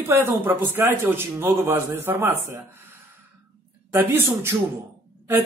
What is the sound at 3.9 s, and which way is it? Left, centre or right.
Speech, right.